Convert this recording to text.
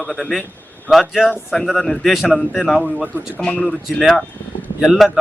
ಆಯೋಗದಲ್ಲಿ ರಾಜ್ಯ ಸಂಘದ ನಿರ್ದೇಶನದಂತೆ ನಾವು ಇವತ್ತು ಚಿಕ್ಕಮಗಳೂರು ಜಿಲ್ಲೆಯ ಎಲ್ಲ.